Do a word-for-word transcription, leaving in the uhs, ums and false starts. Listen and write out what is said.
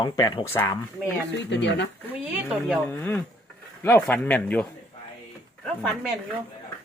องแปดหกสาม แม่น ซุยตัวเดียวเนาะ อุ้ยตัวเดียว เล่าฝันแม่นอยู่ แล้วฝันแม่นอยู่